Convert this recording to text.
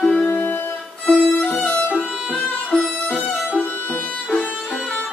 (no speech)